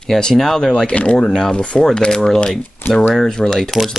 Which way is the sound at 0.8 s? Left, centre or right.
Left.